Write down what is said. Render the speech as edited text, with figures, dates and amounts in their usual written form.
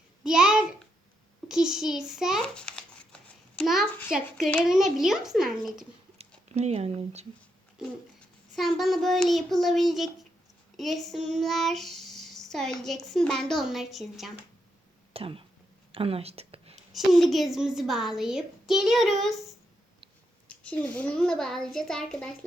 Diğer kişi ise ne yapacak? Görevi ne biliyor musun anneciğim? Ne anneciğim? Sen bana böyle yapılabilecek resimler söyleyeceksin. Ben de onları çizeceğim. Tamam. Anlaştık. Şimdi gözümüzü bağlayıp geliyoruz. Şimdi bununla bağlayacağız arkadaşlar.